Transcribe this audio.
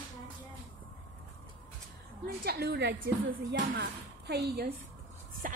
恁家里有这鸡子是养啊，它已经下。